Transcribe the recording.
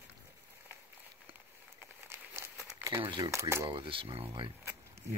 Camera's doing pretty well with this amount of light.